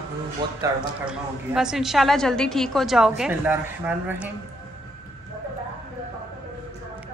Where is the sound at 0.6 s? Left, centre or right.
Centre.